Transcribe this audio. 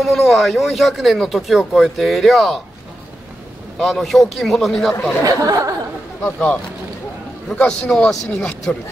ものは400年の時を超えてえりゃひょうきん者になったね。なんか昔のわしになっとる。